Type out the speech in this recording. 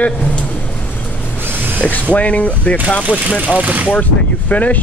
Explaining the accomplishment of the course that you finished.